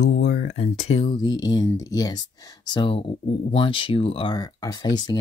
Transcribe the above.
Endure until the end. Yes. So once you are facing